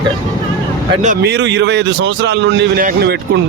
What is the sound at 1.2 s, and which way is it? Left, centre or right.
A man's voice, right.